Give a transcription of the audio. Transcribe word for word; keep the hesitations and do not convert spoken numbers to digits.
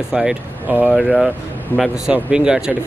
Certified or uh, Microsoft Bing Ads certified.